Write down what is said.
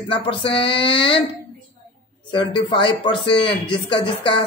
कितना परसेंट? 75%। जिसका जिसका।